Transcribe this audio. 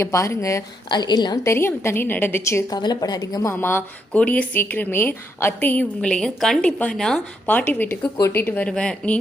பாருங்க, எல்லாம் தெரியாம தானே நடந்துச்சு, கவலைப்படாதீங்க மாமா. கூடிய சீக்கிரமே அத்தையும் உங்களையும் கண்டிப்பா நான் பாட்டி வீட்டுக்கு கூட்டிட்டு வருவேன்.